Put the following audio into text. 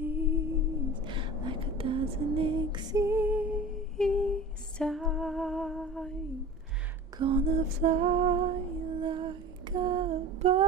Like it doesn't exist. I'm gonna fly like a bird.